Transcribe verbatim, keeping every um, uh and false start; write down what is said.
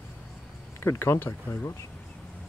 Good contact though, Rog.